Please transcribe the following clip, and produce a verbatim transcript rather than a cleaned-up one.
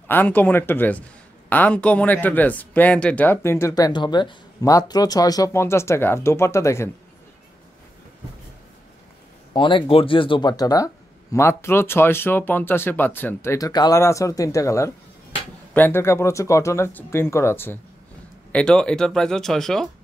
Uncommon একটা dress, uncommon একটা dress. Pant, এটা প্রিন্টের প্যান্ট হবে, মাত্র ছয়শো পঞ্চাশ টাকা। আর দোপাট্টা দেখেন, অনেক গর্জিয়াস দোপাট্টাটা, মাত্র ছয়শো পঞ্চাশে পাচ্ছেন। তো এটার কালার আছে আর তিনটা কালার। প্যান্টের কাপড় হচ্ছে কটনের, প্রিন্ট করা আছে। এটাও, এটার প্রাইসও ছয়শো।